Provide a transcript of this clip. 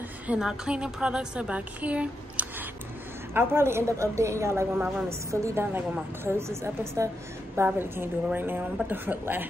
And our cleaning products are back here. I'll probably end up updating y'all like when my room is fully done, like when my clothes is up and stuff. But I really can't do it right now. I'm about to relax.